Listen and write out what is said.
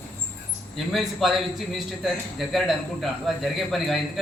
MLC పదవి ఇచ్చి minister అని జగ్గారెడ్డి అనుకుంటాడు. అది జరిగే పని కాదు. ఎందుకంటే.